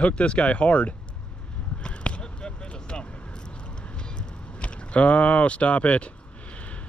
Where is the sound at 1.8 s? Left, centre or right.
Left.